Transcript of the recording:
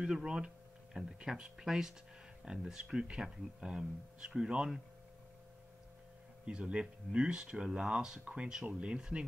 The rod and the caps placed and the screw cap screwed on. These are left loose to allow sequential lengthening.